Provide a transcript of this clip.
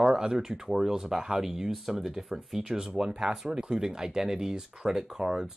There are other tutorials about how to use some of the different features of 1Password, including identities, credit cards,